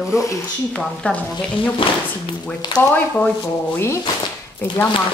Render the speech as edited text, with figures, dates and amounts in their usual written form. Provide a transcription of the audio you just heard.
euro e ne ho presi due. Poi vediamo.